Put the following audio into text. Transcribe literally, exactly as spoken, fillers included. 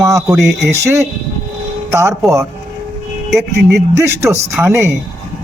করে এসে তারপর একটি নির্দিষ্ট স্থানে।